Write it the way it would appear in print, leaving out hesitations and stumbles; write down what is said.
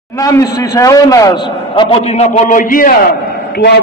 1,5 αιώνας από την απολογία του.